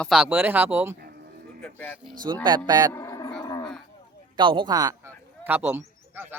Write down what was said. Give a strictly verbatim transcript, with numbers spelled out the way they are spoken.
ฝากเบอร์ด้วยครับผม ศูนย์แปดแปด เก้าหกห้าครับผม